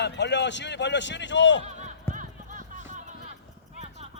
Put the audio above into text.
벌려, 시윤이 벌려, 시윤이 줘.